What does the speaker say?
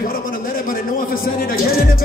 I don't wanna let it, but I know if I said it, I get it.